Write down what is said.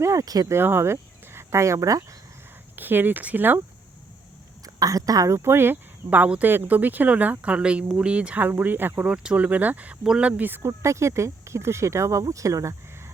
আর খেতেও হবে, তাই আমরা খেয়ে নিচ্ছিলাম। আর তার উপরে বাবু তো একদমই খেলো না, কারণ এই মুড়ি ঝালমুড়ি এখন ওর চলবে না। বললাম বিস্কুটটা খেতে, কিন্তু সেটাও বাবু খেলো না।